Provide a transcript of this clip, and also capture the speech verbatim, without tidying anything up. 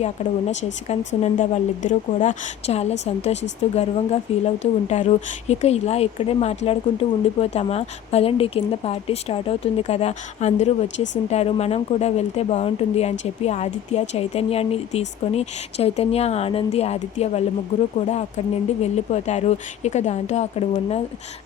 అక్కడ ఉన్న శశికాంత్, సునంద వాళ్ళిద్దరూ కూడా చాలా సంతోషిస్తూ గర్వంగా ఫీల్ అవుతూ ఉంటారు. ఇక ఇలా ఇక్కడే మాట్లాడుకుంటూ ఉండిపోతామా, పదండి కింద పార్టీ స్టార్ట్ అవుతుంది కదా, అందరూ వచ్చేస్తుంటారు, మనం కూడా వెళ్తే బాగుంటుంది అని చెప్పి ఆదిత్య చైతన్యాన్ని తీసుకొని చైతన్య, ఆనంది, ఆదిత్య వాళ్ళ ముగ్గురు కూడా అక్కడి నుండి వెళ్ళిపోతారు. ఇక దాంతో అక్కడ ఉన్న.